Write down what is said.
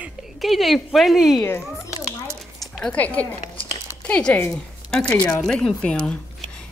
KJ funny. I see a white. Okay, KJ. Okay, y'all, let him film.